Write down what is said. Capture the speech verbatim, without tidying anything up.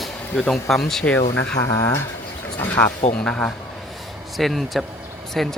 อยู่ตรงปั๊มเชลนะคะ สาขาปงนะคะ เส้นจะเส้น